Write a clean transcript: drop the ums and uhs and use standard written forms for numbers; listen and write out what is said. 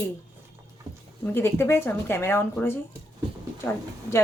তুমি কি দেখতে পেয়েছো আমি ক্যামেরা অন করেছি? চল যাই।